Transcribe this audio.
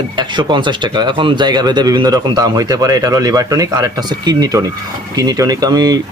150 টাকা। এখন জায়গা ভেদে বিভিন্ন রকম দাম হইতে পারে। এটা হলো লিভার টনিক, আর একটা হচ্ছে kidney tonic. Kidney tonic আমি